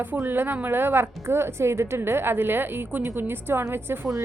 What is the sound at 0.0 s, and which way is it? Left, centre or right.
A woman's voice, right.